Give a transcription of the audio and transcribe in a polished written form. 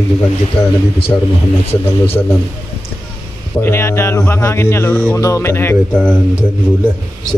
Junjungan kita Nabi besar Muhammad sallallahu alaihi wasallam. Ini ada lubang anginnya, Lur, untuk main. Tan-tarètan dhân kaulâ sè